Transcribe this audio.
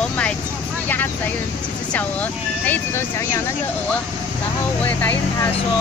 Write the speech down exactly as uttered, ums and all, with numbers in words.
我买几只鸭子，还有几只小鹅，他一直都想养那个鹅，然后我也答应他说。